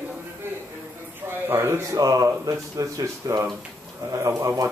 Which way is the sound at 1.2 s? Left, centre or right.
Right.